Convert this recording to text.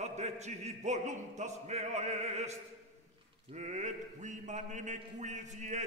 Deci voluntas mea est, et qui manem equisiet.